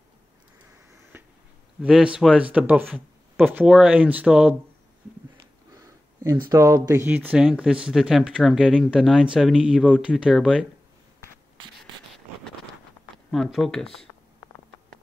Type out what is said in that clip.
This was the before I installed the heatsink. This is the temperature I'm getting, the 970 Evo 2 terabyte. On focus.